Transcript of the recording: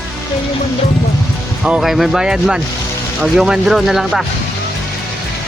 Human drone ba? Okay, may bayad man. Mag human drone na lang ta.